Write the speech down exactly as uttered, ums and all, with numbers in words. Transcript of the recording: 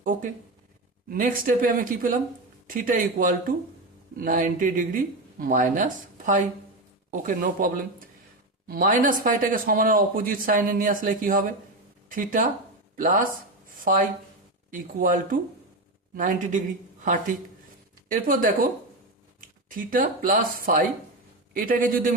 Okay next স্টেপে আমি কি পেলাম theta equal to ninety degree minus phi okay no problem minus ফাইটাকে সমানের অপোজিট সাইনে নিয়ে আসলে কি হবে theta plus phi equal to ninety degree হ্যাঁ ঠিক এরপর দেখো theta plus phi এটাকে যদি আমি।